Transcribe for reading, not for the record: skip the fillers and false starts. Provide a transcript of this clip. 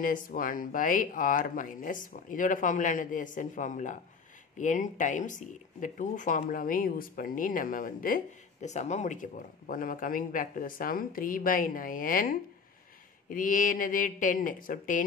Minus 1 by r minus 1. இதோட formula என்னது? SN formula, n times a. இந்த two ஃபார்முலாவையும் use பண்ணி நம்ம வந்து இந்த சம்மை முடிக்க போகிறோம். இப்போ நம்ம coming back to the sum, 3 by 9, இது ஏ என்னது? 10. So 10.